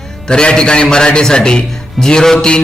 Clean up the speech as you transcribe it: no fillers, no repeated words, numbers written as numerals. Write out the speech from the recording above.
तर या ठिकाणी मराठीसाठी 03.